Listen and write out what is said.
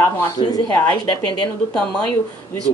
A R$ 15, dependendo do tamanho do